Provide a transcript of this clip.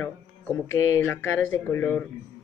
Como que la cara es de color.